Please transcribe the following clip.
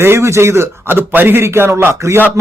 ദയവ് ചെയ്ത് അത് പരിഹരിക്കാനുള്ള ക്രിയാത്മക